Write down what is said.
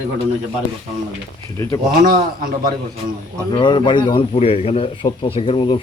ঘটনা হয়েছে, বাড়ি ঘর চালানো লাগে। সেটাই তো কথা। কখনো আমরা বাড়ি ঘর চালানো লাগে। আপনার বাড়ি যখন পুড়ে এখানে শত পাঁচেকের মতো।